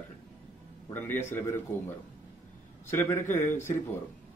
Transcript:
உடனடியாக சில பேருக்கு கோபம் வரும், சில பேருக்கு சிரிப்பு வரும்.